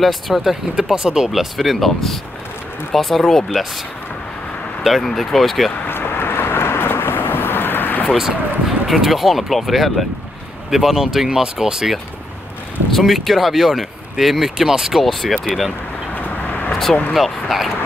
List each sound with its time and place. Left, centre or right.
0.0 s speech: centre
4.8 s speech: centre
5.9 s vehicle: left
8.2 s speech: centre
16.2 s vehicle: left
16.7 s vehicle: centre
17.1 s speech: centre